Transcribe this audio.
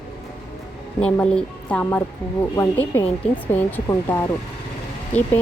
నెమలి, తామర పువ్వు వంటి పెయింటింగ్స్ వేయించుకుంటారు. ఈ.